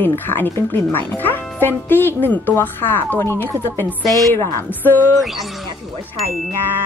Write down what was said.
ลิ่นค่ะ อันนี้เป็นกลิ่นใหม่นะคะ Fenty อีกหนึ่งตัวค่ะ ตัวนี้เนี่ยคือจะเป็นเซรั่มซึ่งอันเนี้ยถือว่าใช้ง่า